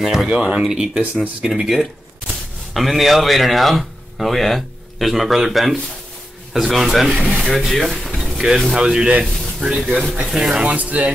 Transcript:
There we go, and I'm gonna eat this, and this is gonna be good. I'm in the elevator now. Oh yeah. There's my brother Bent. How's it going, Bent? Good, you? Good. How was your day? Pretty good. I came here once today.